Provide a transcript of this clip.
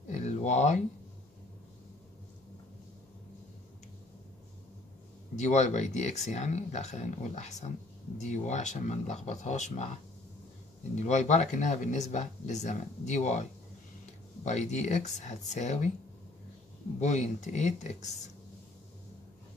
ال y dy by dx، يعني لا، خلينا نقول أحسن dy عشان ما نلخبطهاش مع ان ال y bar أكنها بالنسبة للزمن. dy by dx هتساوي 0.8 x.